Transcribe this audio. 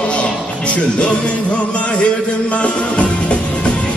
She loved me from my head to my.